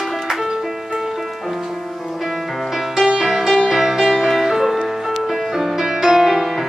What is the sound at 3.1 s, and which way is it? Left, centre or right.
Music, centre.